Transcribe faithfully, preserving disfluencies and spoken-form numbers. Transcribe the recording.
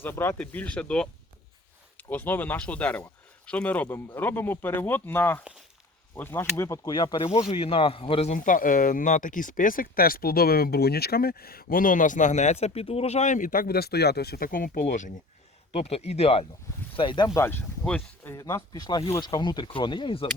Забрати більше до основи нашого дерева. Що ми робимо? Робимо перевод на. Ось в нашому випадку я перевожу її на горизонта, е, на такий список, теж з плодовими брунючками. Воно у нас нагнеться під урожаєм і так буде стояти ось у такому положенні. Тобто ідеально. Все, йдемо далі. Ось е, у нас пішла гілочка внутрі крони. Я її за-